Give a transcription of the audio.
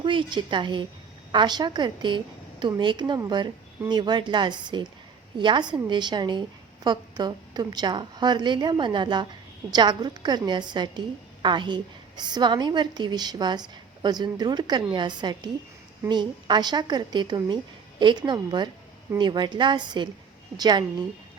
इच्छित आहे. आशा करते तुम्ही एक नंबर निवडला असेल. या संदेशाने फक्त तुमच्या हरलेल्या मनाला जागृत करण्यासाठी आहे. स्वामीवरती विश्वास अजून दृढ करण्यासाठी मी आशा करते तुम्ही एक नंबर निवडला असेल. ज्यांनी.